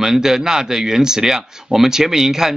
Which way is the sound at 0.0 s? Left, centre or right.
Centre.